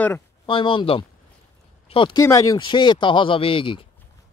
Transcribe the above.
Majd mondom. És ott kimegyünk séta haza végig.